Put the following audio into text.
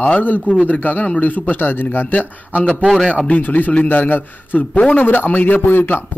ஆறுதல் கூறுவதற்காக நம்மளுடைய super star Rajinikanth அங்கே போகிறேன் அப்படின்னு சொல்லியிருந்தாருங்க. ஸோ போனவர் அமைதியாக போயிருக்கலாம்.